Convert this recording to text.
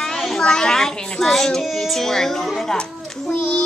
I like how you're paying attention to each word. Keep it up. We.